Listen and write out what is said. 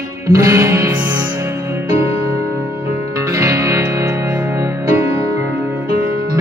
Más.